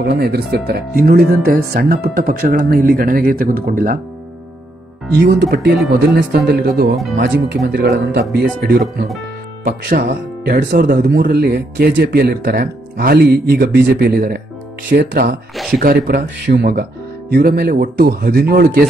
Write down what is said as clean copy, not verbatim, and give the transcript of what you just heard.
ಎದುರಿಸ್ತಿರ್ತಾರೆ. ಇನ್ನುಳಿದಂತೆ ಸಣ್ಣ ಪುಟ್ಟ ಪಕ್ಷಗಳನ್ನ ಇಲ್ಲಿ ಗಣನೆಗೆ ತೆಗೆದುಕೊಂಡಿಲ್ಲ. ಈ ಒಂದು ಪಟ್ಟಿಯಲ್ಲಿ ಮೊದಲನೇ ಸ್ಥಾನದಲ್ಲಿರೋದು ಮಾಜಿ ಮುಖ್ಯಮಂತ್ರಿಗಳಾದಂಥ BS ಯಡಿಯೂರಪ್ಪನವರು. ಪಕ್ಷ 2013ರಲ್ಲಿ ಕೆಜೆಪಿಯಲ್ಲಿರ್ತಾರೆ, ಹಾಲಿ ಈಗ ಬಿಜೆಪಿಯಲ್ಲಿದ್ದಾರೆ. ಕ್ಷೇತ್ರ ಶಿಕಾರಿಪುರ, ಶಿವಮೊಗ್ಗ. ಇವರ ಮೇಲೆ ಒಟ್ಟು 17 ಕೇಸ್.